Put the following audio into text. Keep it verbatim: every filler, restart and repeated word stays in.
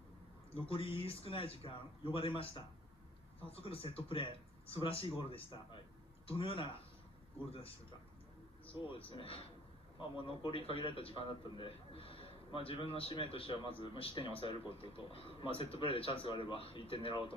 残り少ない時間、呼ばれました。早速のセットプレー、素晴らしいゴールでした。はい、どのようなゴールでしたか。そうですね、まあ、もう残り限られた時間だったんで、まあ、自分の使命としてはまず無失点に抑えることと、まあ、セットプレーでチャンスがあればいってん狙おうと。